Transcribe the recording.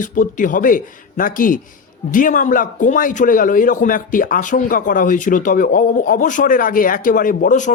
নিষ্পত্তি হবে নাকি ডিএ মামলা কোমায় চলে গেল, এরকম একটি আশঙ্কা করা হয়েছিল। তবে অবসরের আগে একেবারে বড়সড়।